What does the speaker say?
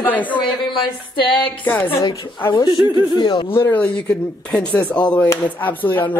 Microwaving my sticks. Guys, I wish you could feel. Literally, you could pinch this all the way and it's absolutely unreal.